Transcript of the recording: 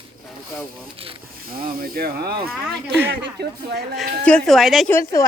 39ครับ อ้าวไม่แก้วเอา ชุดสวยเลย ชุดสวยได้ชุดสวย